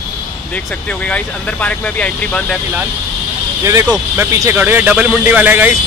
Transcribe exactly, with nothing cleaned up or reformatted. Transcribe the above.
देख सकते हो गाइस। अंदर पार्क में अभी एंट्री बंद है फिलहाल। ये देखो मैं पीछे खड़ा हूँ, ये डबल मुंडी वाला है गाइस।